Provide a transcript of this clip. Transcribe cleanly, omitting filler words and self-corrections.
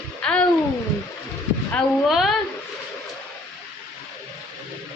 આવું આવું.